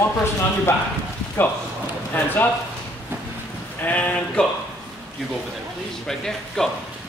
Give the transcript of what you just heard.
One person on your back. Go. Hands up. And go. You go over there, please. Right there. Go.